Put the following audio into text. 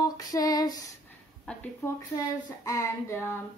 Foxes, Arctic Foxes, and